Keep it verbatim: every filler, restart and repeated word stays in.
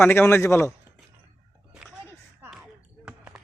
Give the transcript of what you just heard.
পানি কেমন লাগছে বলো? পরিষ্কার।